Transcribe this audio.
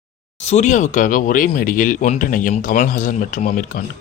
சூர்யாவுக்காக ஒரே மேடையில் ஒன்றிணையும் கமல்ஹாசன் மற்றும் அமீர்கான்.